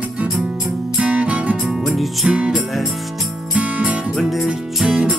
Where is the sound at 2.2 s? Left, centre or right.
Centre.